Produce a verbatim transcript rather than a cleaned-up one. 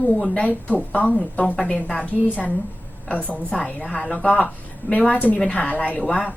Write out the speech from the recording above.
มูลได้ถูกต้องตรงประเด็นตามที่ฉันเอ่อสงสัยนะคะ แล้วก็ไม่ว่าจะมีปัญหาอะไรหรือว่า